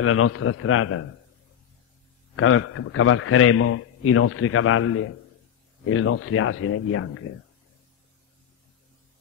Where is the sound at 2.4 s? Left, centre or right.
Left.